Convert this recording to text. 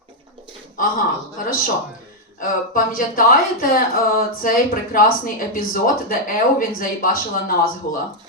Ага, хорошо. Пам'ятаєте цей прекрасний епізод, де Еовін заїбашила Назгула?